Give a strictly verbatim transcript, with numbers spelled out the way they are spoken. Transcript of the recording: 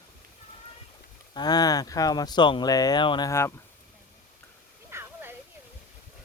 อ่าข้าวมาส่งแล้วนะครับ